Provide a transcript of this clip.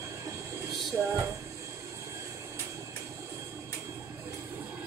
So.